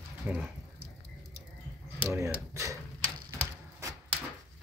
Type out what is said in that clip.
Mana yonyapti.